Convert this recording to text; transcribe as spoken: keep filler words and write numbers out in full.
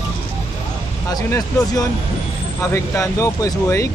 Hace una explosión afectando pues su vehículo.